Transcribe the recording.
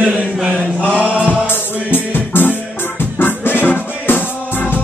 Man's heart we.